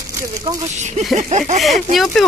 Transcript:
就是刚刚去。你们被。